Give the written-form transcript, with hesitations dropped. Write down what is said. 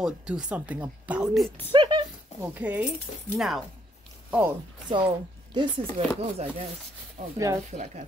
Do something about it. Okay? Now, oh, so this is where it goes, I guess. Oh, God, I feel like I